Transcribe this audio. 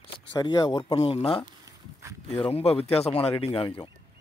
சரியாக ஒர்க் பண்ணலைன்னா இது ரொம்ப வித்தியாசமான ரீடிங் காமிக்கும்.